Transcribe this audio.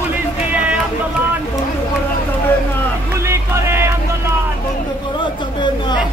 Police দিয়ে আন্দোলন বন্ধ করা যাবে না। গুলি করে আন্দোলন বন্ধ করা যাবে না।